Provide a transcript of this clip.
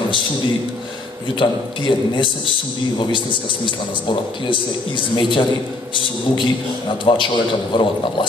Судии, меѓутоа тие не се судии во вистинска смисла на зборот, тие се измеќари, слуги на два човека во врвот на власт.